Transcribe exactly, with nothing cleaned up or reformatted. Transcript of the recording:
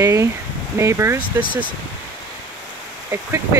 Hey neighbors, this is a quick video.